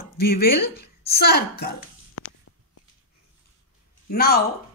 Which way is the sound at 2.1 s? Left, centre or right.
Left.